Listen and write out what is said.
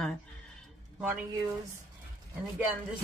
I want to use. And again, this